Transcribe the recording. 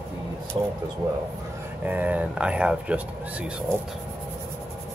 The salt as well, and I have just sea salt.